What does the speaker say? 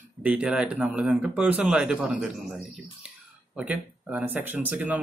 Detail ആയിട്ട് നമ്മൾ നിങ്ങൾക്ക് പേഴ്സണലായിട്ട് പറഞ്ഞു തരുന്നതായിരിക്കും. ഓക്കെ, കാരണം സെക്ഷൻസൊക്കെ.